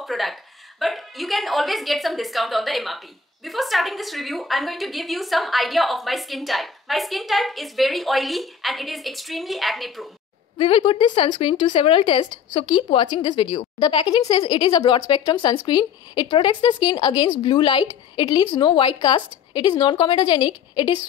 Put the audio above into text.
Product. But you can always get some discount on the MRP. Before starting this review, I'm going to give you some idea of my skin type. My skin type is very oily and it is extremely acne prone. We will put this sunscreen to several tests, so keep watching this video. The packaging says it is a broad spectrum sunscreen. It protects the skin against blue light. It leaves no white cast. It is non-comedogenic. It is